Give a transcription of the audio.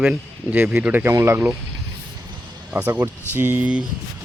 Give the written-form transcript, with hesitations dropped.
যে ভিডিওটা কেমন লাগলো। আশা করছি।